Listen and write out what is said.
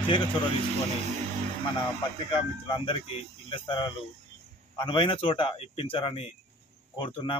ప్రత్యేక చొరవ తీసుకొని మన పత్రికా మిత్రులందరికీ ఇళ్ల స్థలాలు అనువైన చోట ఇప్పించాలని కోరుతున్నాం.